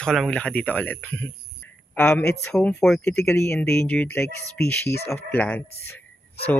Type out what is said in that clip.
Ako lang maglakad dito ulit. It's home for critically endangered like species of plants. So,